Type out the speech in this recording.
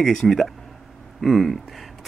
계십니다.